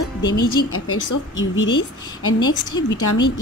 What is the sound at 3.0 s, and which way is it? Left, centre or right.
Speech, left.